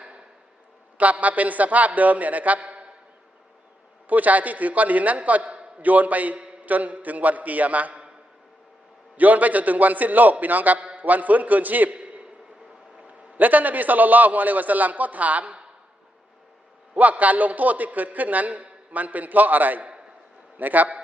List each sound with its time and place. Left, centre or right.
0.9 s a man's voice: right
4.1 s a man's voice: right
5.8 s a man's voice: right
9.1 s a man's voice: right
11.9 s a sound: right
13.1 s a man's voice: right
16.9 s a man's voice: right